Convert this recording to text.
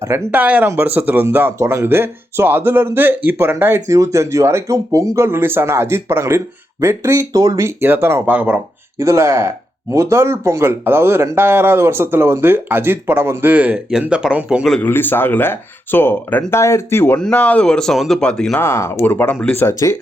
2000 வருஷத்துலேருந்து தான் தொடங்குது. ஸோ அதுலேருந்து இப்போ 2025 வரைக்கும் பொங்கல் ரிலீஸ் ஆன அஜித் படங்களின் வெற்றி தோல்வி இதைத்தான் நம்ம பார்க்க போகிறோம். இதில் முதல் பொங்கல், அதாவது 2000வது வருஷத்தில் வந்து அஜித் படம் வந்து எந்த படமும் பொங்கலுக்கு ரிலீஸ் ஆகலை. ஸோ 2001வது வருஷம் வந்து பார்த்திங்கன்னா ஒரு படம் ரிலீஸ் ஆச்சு.